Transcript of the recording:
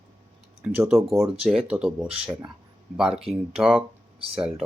যত গর্জে তত বর্ষে না। Barking dog seldom.